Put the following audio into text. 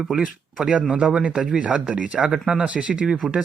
Police ફરિયાદ નોંધાવવાની તજવીજ હાથ ધરી છે. આ ઘટનાના સીસીટીવી ફૂટેજ.